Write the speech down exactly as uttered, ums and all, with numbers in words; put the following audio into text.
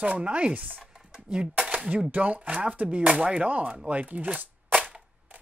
So nice. You, you don't have to be right on. Like, you just